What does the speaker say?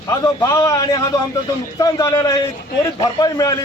हा जो भाव आहे आणि हा जो आमचा जो नुकसान झालेला आहे, त्वरित भरपाई मिळाली.